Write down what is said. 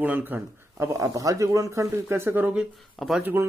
गुणनखंड। अब अभाज्य गुणनखंड कैसे करोगे? अभाज्य गुणन।